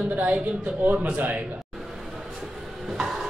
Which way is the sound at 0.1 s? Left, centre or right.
Right.